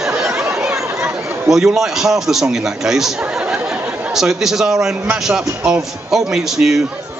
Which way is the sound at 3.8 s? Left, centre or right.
Right.